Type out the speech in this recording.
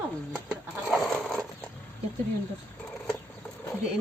Getiriyorum dur. Bir de.